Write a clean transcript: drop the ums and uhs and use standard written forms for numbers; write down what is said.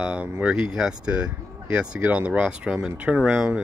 Where he has to get on the rostrum and turn around.